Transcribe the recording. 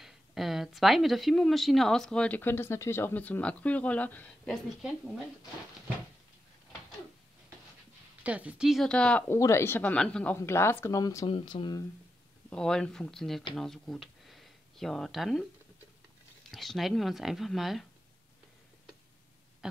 Zwei mit der Fimo-Maschine ausgerollt. Ihr könnt das natürlich auch mit so einem Acrylroller. Wer es nicht kennt, Moment. Das ist dieser da. Oder ich habe am Anfang auch ein Glas genommen zum Rollen. Funktioniert genauso gut. Ja, dann schneiden wir uns einfach mal.